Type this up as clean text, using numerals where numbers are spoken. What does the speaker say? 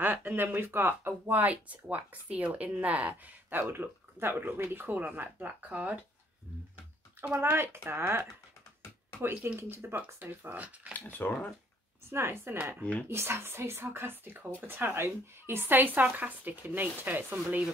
And then we've got a white wax seal in there. That would look really cool on like black card. Oh, I like that. What are you thinking to the box so far? It's all right. It's nice, isn't it? Yeah. You sound so sarcastic all the time. He's so sarcastic in nature, it's unbelievable.